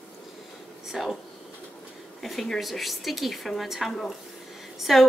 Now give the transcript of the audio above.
So my fingers are sticky from the Tombow. So